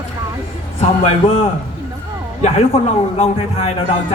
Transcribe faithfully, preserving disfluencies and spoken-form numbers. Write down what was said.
Zomvivor อยากให้ทุกคนลองลองทายๆเดาๆ